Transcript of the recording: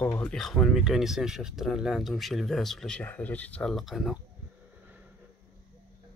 الاخوان ال mécaniciens شاف ال train لا عندهم شي لباس ولا شي حاجة تتعلق هنا.